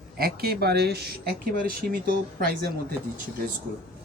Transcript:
একেবারে একেবারে সীমিত প্রাইসের মধ্যে দিচ্ছি ড্রেসগুলো।